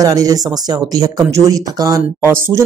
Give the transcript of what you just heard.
आने जैसी समस्या होती है, कमजोरी, थकान और सूजन।